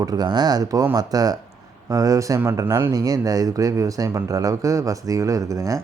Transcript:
போட்டிருக்காங்க. அது போக மற்ற விவசாயம் பண்ணுறனால நீங்கள் இந்த இதுக்குள்ளேயே விவசாயம் பண்ணுற அளவுக்கு வசதிகளும் இருக்குதுங்க.